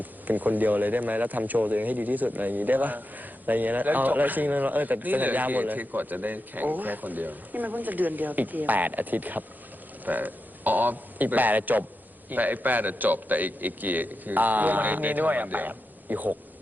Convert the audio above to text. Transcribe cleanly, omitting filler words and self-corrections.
เป็นคนเดียวเลยได้ไหมแล้วทำโชว์ตัวเองให้ดีที่สุดอะไรอย่างงี้ได้ปะอะไรอย่างเงี้ยนะ แล้วจบ เอาแล้วชิงแล้วเออแต่ นี่เหลือ สัญญาหมดเลย กี่อาทิตย์กว่าจะได้แข่งแค่คนเดียว นี่มันเพิ่งจะเดือนเดียว อีก พี่เทียม 8 อาทิตย์ครับ แต่อ๋อ อีก8อะจบ แต่ไอ้8อะจบ แต่อีกกี่คือ อ่า รวมอาทิตย์นี้ด้วยอะ คนเดียว 8 อีก6